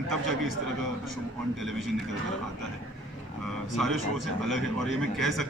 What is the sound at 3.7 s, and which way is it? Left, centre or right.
A man's voice, centre.